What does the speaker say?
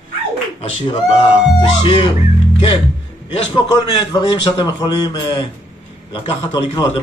השיר הבא זה שיר, כן, יש פה כל מיני דברים שאתם יכולים לקחת או לקנות.